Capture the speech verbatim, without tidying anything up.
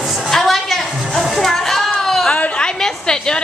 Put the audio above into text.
I like it. Of course. Oh, I missed it. Do it.